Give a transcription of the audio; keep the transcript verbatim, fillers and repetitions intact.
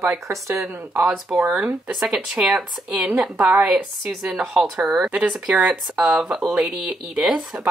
By Kristen Osborne, The Second Chance Inn by Susan Halter, The Disappearance of Lady Edith by